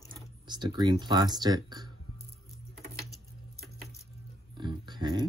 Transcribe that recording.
Just a green plastic. Okay.